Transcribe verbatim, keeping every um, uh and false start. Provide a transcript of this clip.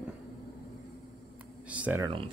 Set it on.